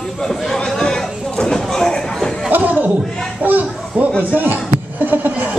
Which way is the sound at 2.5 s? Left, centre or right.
Right.